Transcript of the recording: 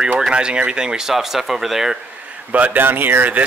Reorganizing everything. We still have stuff over there, but down here, this